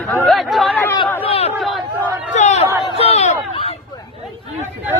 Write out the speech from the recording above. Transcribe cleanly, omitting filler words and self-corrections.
চোর চোর চোর।